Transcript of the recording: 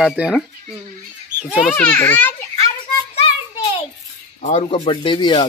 आते हैं ना, तो चलो शुरू करो। आरू का बर्थडे भी है आज।